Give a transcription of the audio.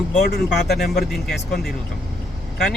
బోర్డును పాత నెంబర్ దీనికి వేసుకొని తిరుగుతాం. కానీ.